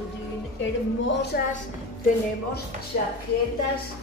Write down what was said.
Hermosas, tenemos chaquetas.